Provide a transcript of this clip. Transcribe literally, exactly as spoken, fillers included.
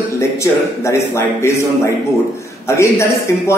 Lecture that is white based on whiteboard. Again, that is important.